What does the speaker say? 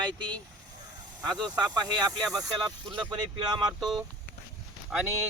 माहिती, हा जो साप आहे आपल्या भक्ष्याला पूर्णपणे पिळा मारतो आणि.